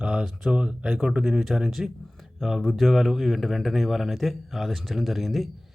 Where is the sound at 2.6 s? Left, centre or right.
Centre.